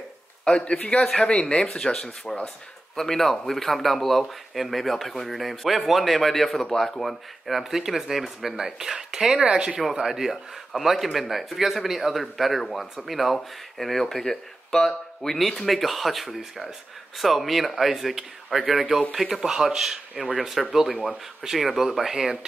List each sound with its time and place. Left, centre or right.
0.6 s speech: left; by 22.4 s centre